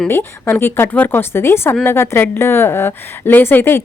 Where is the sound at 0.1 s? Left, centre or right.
Left.